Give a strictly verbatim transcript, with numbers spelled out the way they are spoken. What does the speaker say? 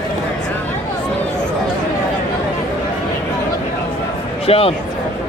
Sean.